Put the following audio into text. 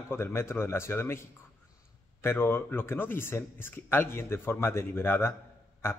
Del metro de la Ciudad de México. Pero lo que no dicen es que alguien de forma deliberada ha